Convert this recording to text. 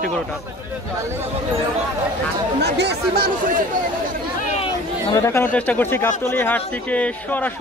গরুটা। আমরা দেখানোর চেষ্টা করছি গাবতলী হাট থেকে সরাসরি।